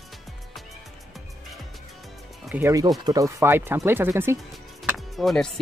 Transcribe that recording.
Okay, here we go. Total 5 templates, as you can see. So let's see.